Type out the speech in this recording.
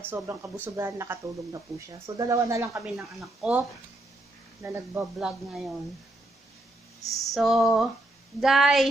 Sobrang kabusugan, nakatulog na po siya. So, dalawa na lang kami ng anak ko na nagba-vlog ngayon. So, guys,